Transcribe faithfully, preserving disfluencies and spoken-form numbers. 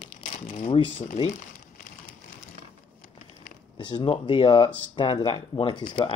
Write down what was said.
recently. This is not the uh, standard one eighty scale.